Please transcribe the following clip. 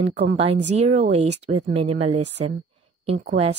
And combine zero waste with minimalism in quest.